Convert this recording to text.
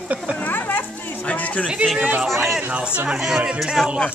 When I left these I just couldn't think about like how somebody be like, here's a little.